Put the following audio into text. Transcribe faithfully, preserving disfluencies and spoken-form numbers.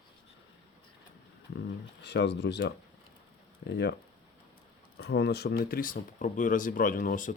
Сейчас, друзья, я, головне, щоб не тріснув, попробую розібрати. Воно ось.